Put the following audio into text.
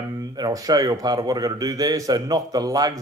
And I'll show you a part of what I've got to do there. So knock the lugs